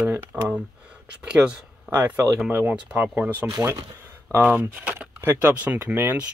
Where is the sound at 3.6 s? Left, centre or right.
Right.